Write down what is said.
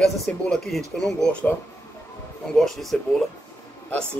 Essa cebola aqui, gente, que eu não gosto, ó. Não gosto de cebola assim.